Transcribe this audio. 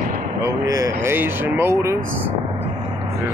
Over here at Asian Motors.